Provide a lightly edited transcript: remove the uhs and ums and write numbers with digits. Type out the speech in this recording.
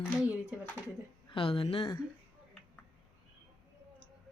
ಈ ರೀತಿ ಬರ್ತದೆ ಇದು. ಹೌದನ್ನ?